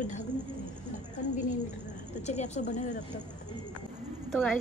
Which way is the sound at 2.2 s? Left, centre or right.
Left.